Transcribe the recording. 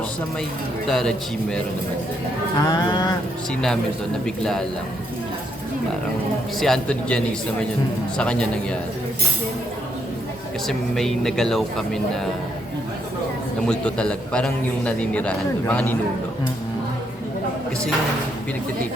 Sa may Tara G meron naman din. Yung scene namin doon, nabigla lang. Parang si Anthony Jennings naman yun sa kanya nangyari. Kasi may nagalaw kami na namulto talaga. Parang yung naninirahan doon, mga ninuno. Kasi yung pinagtitape.